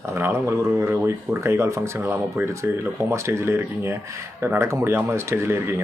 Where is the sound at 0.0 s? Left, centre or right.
Right.